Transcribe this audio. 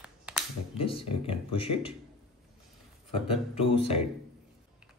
Like this you can push it for the two side.